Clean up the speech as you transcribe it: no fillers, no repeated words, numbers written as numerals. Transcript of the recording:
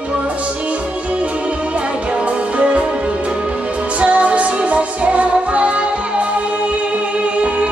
我心里呀有个你，朝夕来相偎。